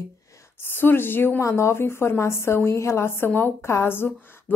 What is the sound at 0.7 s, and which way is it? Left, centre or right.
Speech, left.